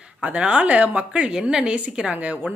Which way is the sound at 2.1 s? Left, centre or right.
Right.